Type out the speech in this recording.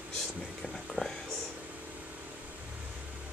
Snake in the grass.